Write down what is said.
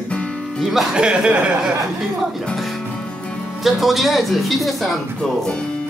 2枚2枚な。じゃあとりあえずヒデさんと。